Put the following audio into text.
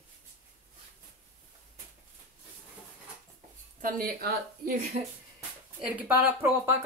Þannig að ég er ekki bara að prófa að baka.